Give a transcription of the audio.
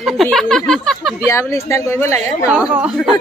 বিয়া বুলি ষ্টাইল কৰিব লাগে ন।